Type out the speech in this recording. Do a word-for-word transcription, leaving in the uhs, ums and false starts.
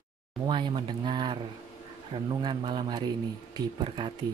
Semua yang mendengar renungan malam hari ini diberkati.